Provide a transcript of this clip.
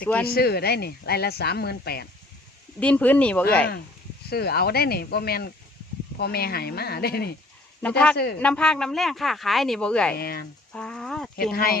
สวน ตะกี้ซื้อได้นี่ไร่ละ38,000 ดินพื้นนี่บ่เอื้อย ซื้อเอาได้นี่บ่แม่นพ่อแม่ให้มาได้นี่ น้ำพัก มีแต่ซื้อ น้ำพักน้ำแรงค้าขายนี่บ่เอื้อย แม่น ฟ้าด เฮ็ดไร่ เก่งแฮง